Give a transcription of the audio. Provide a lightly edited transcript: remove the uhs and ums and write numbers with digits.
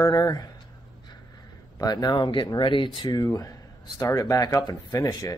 Burner, but now I'm getting ready to start it back up and finish it.